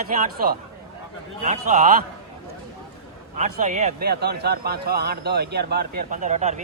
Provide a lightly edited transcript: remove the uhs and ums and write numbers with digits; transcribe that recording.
છે 800, 800, હા, 800. 1, 2, 3, 4, 5, 6, 8, 10, 11, 12, 13, 15, 18.